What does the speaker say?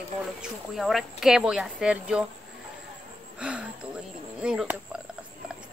Bolo chuco, ¿y ahora qué voy a hacer yo? Todo el dinero se fue a gastar.